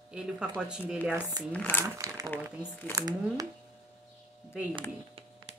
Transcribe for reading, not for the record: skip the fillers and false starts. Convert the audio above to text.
O pacotinho dele é assim, tá? Ó, tem escrito Moon Baby.